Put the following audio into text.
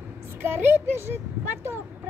С горы бежит поток.